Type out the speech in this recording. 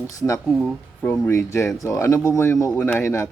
Snakku from Regen. So ano ba mo yung mauunahin natin?